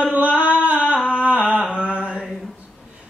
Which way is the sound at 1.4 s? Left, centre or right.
Right.